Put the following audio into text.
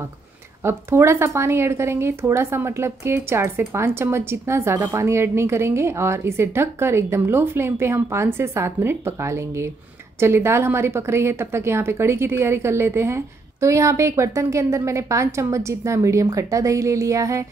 अब थोड़ा सा पानी ऐड करेंगे, थोड़ा सा मतलब कि 4 से 5 चम्मच जितना, ज़्यादा पानी ऐड नहीं करेंगे। और इसे ढककर एकदम लो फ्लेम पे हम 5 से 7 मिनट पका लेंगे। चलिए दाल हमारी पक रही है, तब तक यहाँ पे कढ़ी की तैयारी कर लेते हैं। तो यहाँ पे एक बर्तन के अंदर मैंने 5 चम्मच जितना मीडियम खट्टा दही ले लिया है।